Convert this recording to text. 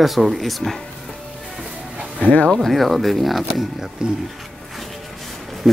होगी इसमें। बने रहो, बने रहो, देवियाँ आती हैं जाती हैं।